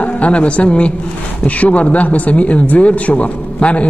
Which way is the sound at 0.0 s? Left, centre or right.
Left.